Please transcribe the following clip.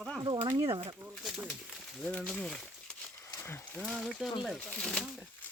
അത് ഉണങ്ങിയതാ മരം. അത് വേണ്ടെന്ന് പറ.